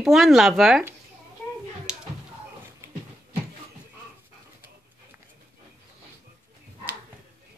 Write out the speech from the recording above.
One lover.